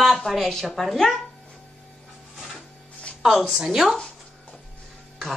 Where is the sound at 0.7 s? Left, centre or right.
Centre.